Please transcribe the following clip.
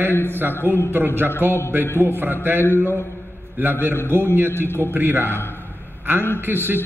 Contro Giacobbe tuo fratello, la vergogna ti coprirà, anche se